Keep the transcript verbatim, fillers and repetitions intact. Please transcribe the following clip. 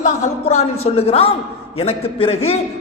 அல்லாஹ் அல் குர்ஆனில் சொல்லுகிறான், எனக்கு பிறகு.